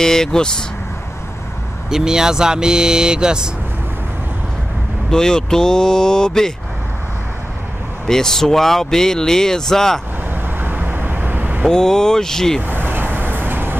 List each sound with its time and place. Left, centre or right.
0.0 s speech: centre
1.9 s speech: centre
5.1 s speech: centre
8.1 s speech: centre
10.3 s vehicle: right
11.7 s speech: centre
12.6 s vehicle: right